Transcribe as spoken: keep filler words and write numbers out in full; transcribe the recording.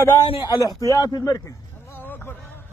مباني الاحتياطي المركزي.